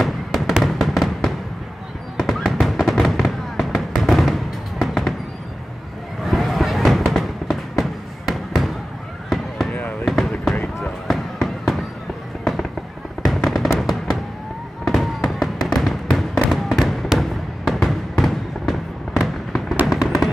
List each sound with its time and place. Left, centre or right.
0.0 s fireworks: centre
6.2 s fireworks: centre
9.7 s fireworks: centre
10.0 s basketball bounce: centre
10.8 s fireworks: centre
13.2 s fireworks: centre
15.7 s music: centre
16.4 s fireworks: centre